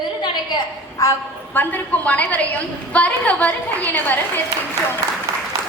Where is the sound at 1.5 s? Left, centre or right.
Left.